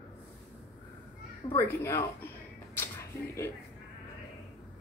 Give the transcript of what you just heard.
Breaking out. I hate it.